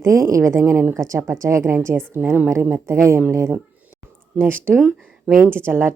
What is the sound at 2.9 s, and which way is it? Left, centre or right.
Speech, right.